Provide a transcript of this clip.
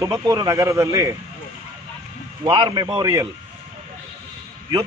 ತುಮಕೂರು ನಗರದಲ್ಲಿ war memorial.